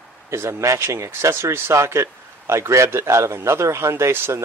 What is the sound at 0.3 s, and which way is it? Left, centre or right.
A man's voice, right.